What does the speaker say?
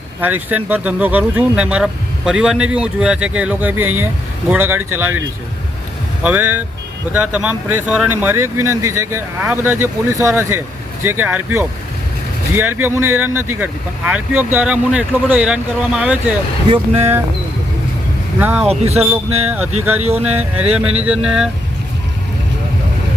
આ સ્ટેન્ડ પર ધંધો કરું છું ને મારા પરિવારને બી હું જોયા છે કે એ લોકોએ બી અહીંયા ઘોડાગાડી ચલાવેલી છે. હવે બધા તમામ પ્રેસવાળાને મારી એક વિનંતી છે કે આ બધા જે પોલીસવાળા છે, જે કે આરપીએફ, જીઆરપી અમને હેરાન નથી કરતી, પણ આરપીએફ દ્વારા અમને એટલો બધો હેરાન કરવામાં આવે છે. આરપીએફને ના ઓફિસર લોકોને, અધિકારીઓને, એરિયા મેનેજરને.